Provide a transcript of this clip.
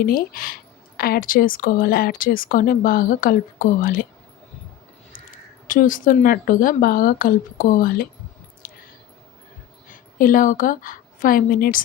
Add చేసుకోవాలి. Add చేసుకొని బాగా కలుపుకోవాలి. చూస్తున్నట్టుగా బాగా కలుపుకోవాలి. ఇలా ఒక 5 మినిట్స్.